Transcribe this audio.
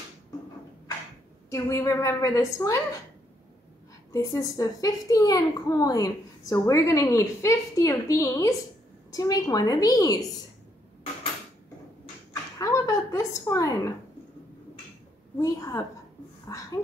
Do we remember this one? This is the 50 yen coin. So we're gonna need 50 of these to make one of these. How about this one? We have